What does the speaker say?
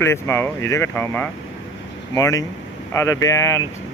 प्लेसमा हो, हिजोको ठाउँमा। मर्निङ आज बिहान।